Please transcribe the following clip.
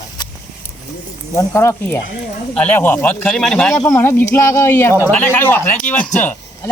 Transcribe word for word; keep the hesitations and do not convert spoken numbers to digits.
બંધ કરો કે યાર. અલે હોભળો ખરી મારી વાત. યાર, પણ મને બીક લાગે યાર. અલે ખાલી હોભળ્યા જેવી વાત છે.